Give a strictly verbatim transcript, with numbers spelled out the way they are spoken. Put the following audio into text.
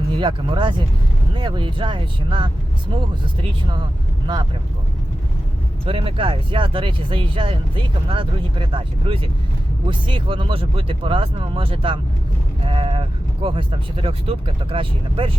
Ні в якому разі не виїжджаючи на смугу зустрічного напрямку. Перемикаюсь. Я, до речі, заїжджаю, заїхав на другій передачі. Друзі, у всіх воно може бути по-разному, може там е, у когось там чотирьохступка, то краще і на першій.